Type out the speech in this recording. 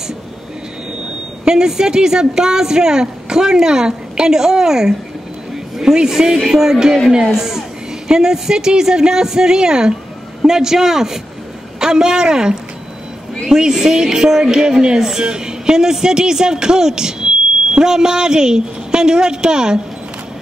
In the cities of Basra, Korna, and Ur, we seek forgiveness. In the cities of Nasiriyah, Najaf, Amara, we seek forgiveness. In the cities of Kut, Ramadi, and Rutba,